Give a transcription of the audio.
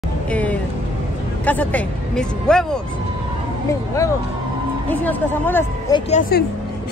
Cásate, mis huevos, mis huevos. Y si nos casamos, ¿qué hacen?